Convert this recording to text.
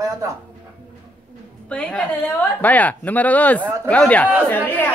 Vaya, número 2, Claudia.